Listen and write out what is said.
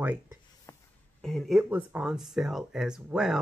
White. And it was on sale as well.